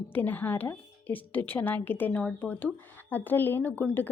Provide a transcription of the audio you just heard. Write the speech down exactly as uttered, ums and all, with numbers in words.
ಮುತ್ತಿನ ಹಾರ ಎಷ್ಟು ಚೆನ್ನಾಗಿದೆ ನೋಡ್ಬೋದು. ಅದರಲ್ಲಿ ಏನು ಗುಂಡು.